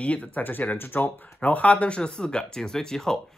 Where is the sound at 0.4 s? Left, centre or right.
Left.